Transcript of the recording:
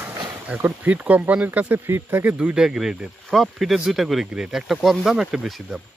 এখন ফিড কোম্পানির কাছে ফিড থাকে দুইটা গ্রেডের, সব ফিডের দুইটা করে গ্রেড, একটা কম দাম একটা বেশি দাম।